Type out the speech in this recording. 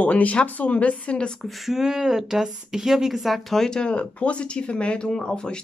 Und ich habe so ein bisschen das Gefühl, dass hier, wie gesagt, heute positive Meldungen auf euch